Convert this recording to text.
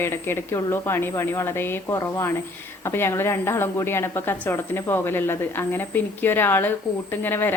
ഇടയ്ക്കിടയ്ക്കുള്ളൂ പണി വളരെ കുറവാണ്. അപ്പോൾ ഞങ്ങൾ രണ്ടാളും കൂടിയാണ് ഇപ്പോൾ കച്ചവടത്തിന് പോകലുള്ളത്. അങ്ങനെ ഇപ്പം എനിക്ക് ഒരാൾ കൂട്ടിങ്ങനെ വരാൻ.